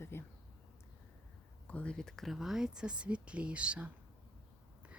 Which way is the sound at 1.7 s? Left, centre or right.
Centre.